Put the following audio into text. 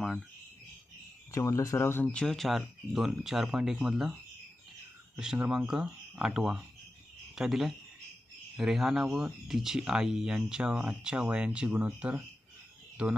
याच्यामधलं सराव संच 4.2 4.1मधला प्रश्न क्रमांक 8वा काय दिलं आहे? रेहाना व तिची आई यांच्या आजच्या वयांचे गुणोत्तर 2.